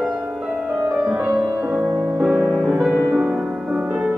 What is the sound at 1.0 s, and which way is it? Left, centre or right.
Music, right.